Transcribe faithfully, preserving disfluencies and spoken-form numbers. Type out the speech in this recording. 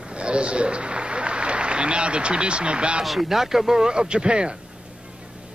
That is it. And now the traditional bow. Nakamura of Japan.